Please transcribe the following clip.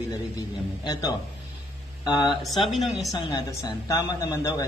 Willie Revillame. Eto, sabi ng isang netizen, tama naman daw.